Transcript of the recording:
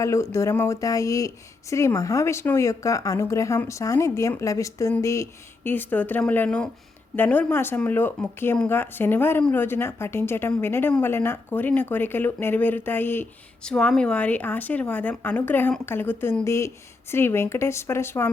దూరమవుతాయి. శ్రీ మహావిష్ణువు యొక్క అనుగ్రహం, సాన్నిధ్యం లభిస్తుంది. ఈ స్తోత్రములను ధనుర్మాసంలో ముఖ్యంగా శనివారం రోజున పఠించటం, వినడం వలన కోరిన కోరికలు నెరవేరుతాయి. స్వామివారి ఆశీర్వాదం, అనుగ్రహం కలుగుతుంది. శ్రీ వెంకటేశ్వర స్వామి.